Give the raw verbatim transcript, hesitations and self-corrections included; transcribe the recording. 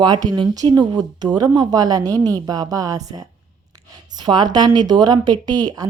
వాటి నుంచి నువ్వు దూరం అవ్వాలని నీ బాబా ఆశ. స్వార్థాన్ని దూరం పెట్టి.